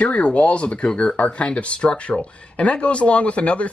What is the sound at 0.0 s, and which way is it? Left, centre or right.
Speech, left.